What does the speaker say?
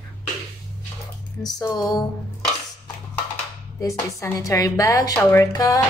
And so this is sanitary bag, shower cap.